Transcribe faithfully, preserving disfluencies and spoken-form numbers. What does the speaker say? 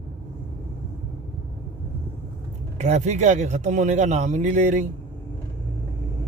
Traffic आगे ख़त्म होने का नाम ही नहीं ले रही।